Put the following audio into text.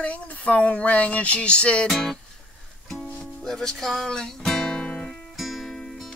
The phone rang and she said, whoever's calling.